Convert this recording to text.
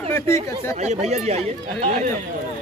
ठीक है। आइए भैया जी आइए।